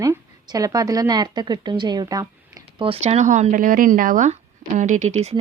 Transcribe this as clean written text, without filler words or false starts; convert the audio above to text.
ചിലപ്പോൾ അതിൽ നേരത്തെ കിട്ടും ചെയ്യും കേട്ടോ. പോസ്റ്റാണ് ഹോം ഡെലിവറി ഉണ്ടാവുക. DTDC.